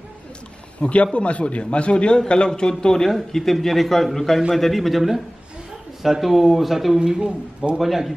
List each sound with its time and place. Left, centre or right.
0.7 s a man's voice: left; by 7.0 s centre
7.0 s a man's voice: right
7.8 s speech: centre